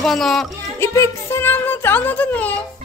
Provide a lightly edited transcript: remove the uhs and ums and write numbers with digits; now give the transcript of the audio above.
Bana. İpek sen anladın mı?